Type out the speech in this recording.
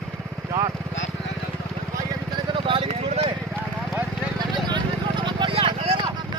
4। चलो गाड़ी भी छोड़ दे।